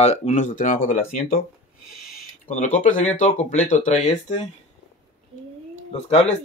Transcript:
Unos lo tienen abajo del asiento. Cuando lo compras se viene todo completo. Trae este. Los cables.